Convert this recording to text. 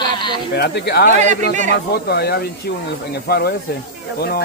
Espérate que... Ah, ahí van a tomar fotos allá bien chivo en el faro ese. Uno.